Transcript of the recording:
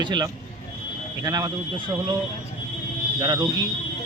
ছিলাম। এখানে আমাদের উদ্দেশ্য হলো যারা রোগী।